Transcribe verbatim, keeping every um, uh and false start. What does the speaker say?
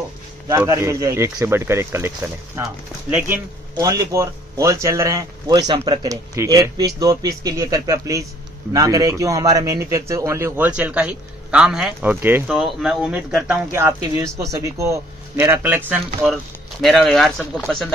जानकारी मिल जाएगी। एक से बढ़कर एक कलेक्शन है। हाँ, लेकिन only for whole seller हैं, वही संपर्क करें। एक पीस दो पीस के लिए कृपया प्लीज ना करें, क्यों हमारा manufacture only wholesale का ही काम है। ओके, तो मैं उम्मीद करता हूं कि आपके व्यूज को सभी को मेरा कलेक्शन और मेरा व्यवहार सबको पसंद।